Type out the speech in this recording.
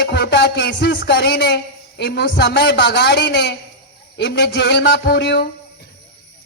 ખોટા કેસીસ કરીને, એમનો સમય બગાડીને એમને જેલમાં પૂર્યું.